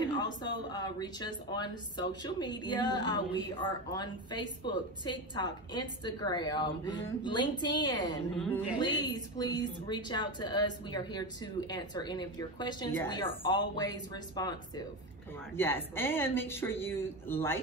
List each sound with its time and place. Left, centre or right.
0.0 s speech: centre
8.4 s a woman's voice: centre
8.7 s speech: centre